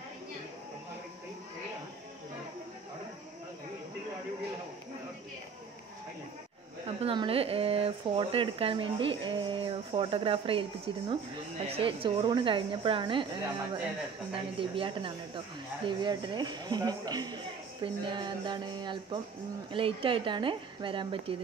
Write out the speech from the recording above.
അപ്പോൾ നമ്മൾ ഫോട്ടോ എടുക്കാൻ വേണ്ടി ഫോട്ടോഗ്രാഫറെ ഏൽപ്പിച്ചിരുന്നു. പക്ഷേ ചോറൂണ് കഴിഞ്ഞപ്പോഴാണ് എന്താണ് രവിയേട്ടനാണ് കേട്ടോ, രവിയേട്ടന് പിന്നെ എന്താണ് അല്പം ലേറ്റായിട്ടാണ് വരാൻ പറ്റിയത്.